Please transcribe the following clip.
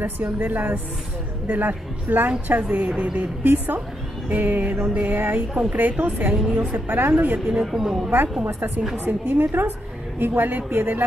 De las planchas del piso, donde hay concreto, se han ido separando, ya tienen como hasta 5 centímetros. Igual el pie de la